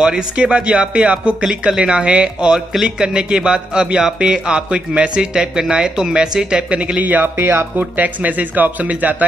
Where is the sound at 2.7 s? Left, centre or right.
Centre.